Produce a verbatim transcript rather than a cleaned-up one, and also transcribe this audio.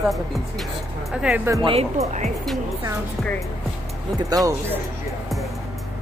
Stuff would be Okay, but wonderful. Maple icing sounds great. Look at those.